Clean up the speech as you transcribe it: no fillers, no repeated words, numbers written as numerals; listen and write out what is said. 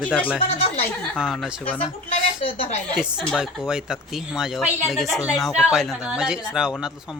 धरलाय. नशिबानं धरलाय की. हा, नशिबानं. तसा कुठला वेश धरायला? तीच बायको वैतागती माझ्यावर लगेच. पहिल्यांदा धरलाय नाव का पहिल्यांदा श्रावण म्हणावं म्हणजे लागलं. श्रावणातलं सोमवार.